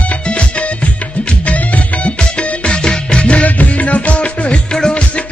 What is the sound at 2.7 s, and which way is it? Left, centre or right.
Music, left.